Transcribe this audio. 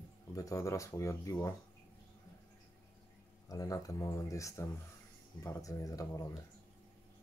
Aby to odrosło i odbiło. Ale na ten moment jestem bardzo niezadowolony.